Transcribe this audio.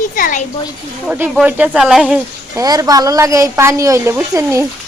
ওটি বইটা চালায়, এর ভালো লাগে এই পানি হইলে, বুঝছেন নি?